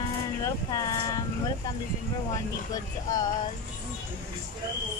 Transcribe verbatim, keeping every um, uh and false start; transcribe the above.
Welcome. Welcome December one. Be good to us.